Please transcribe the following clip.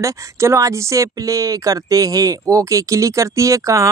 चलो आज इसे प्ले करते हैं। ओके क्लिक करती है, कहाँ।